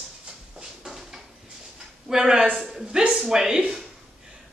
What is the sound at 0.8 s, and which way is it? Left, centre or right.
Drawer open or close, centre.